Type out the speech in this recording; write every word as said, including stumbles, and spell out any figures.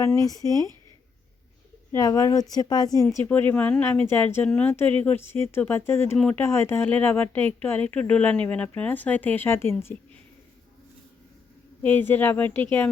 নিছি। রাবার হচ্ছে পাঁচ ইঞ্চি পরিমাণ, আমি যার জন্য তৈরি করছি। তো বাচ্চা যদি মোটা হয় তাহলে রাবারটা একটু আরেকটু ডোলা নেবেন আপনারা, ছয় থেকে সাত ইঞ্চি। এই যে রাবারটিকে আমি।